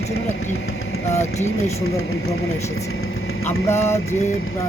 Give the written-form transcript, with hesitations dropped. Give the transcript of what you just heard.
জনের একটি টিম এই সুন্দরবন ভ্রমণে এসেছি। আমরা যে